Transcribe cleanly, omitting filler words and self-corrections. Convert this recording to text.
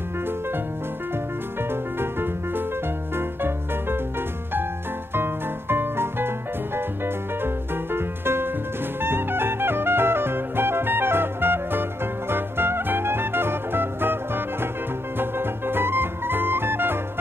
(no speech)